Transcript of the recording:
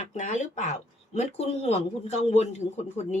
กหนาหรือเปล่า เหมือนคุณห่วงคุณกังวลถึงคนคนนี้